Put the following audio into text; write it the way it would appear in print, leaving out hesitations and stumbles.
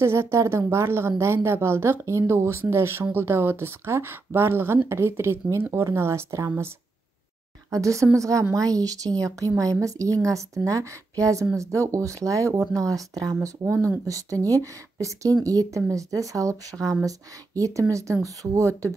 Заттардың барлығын дайындап алдық. Енді осындай шұңғылдау ыдысқа барлығын рет-ретімен орналастырамыз. Ыдысымызға май ештеңе құймаймыз. Ең астына пиязымызды осылай орналастырамыз. Оның үстіне піскен етімізді салып шығамыз. Етіміздің суы.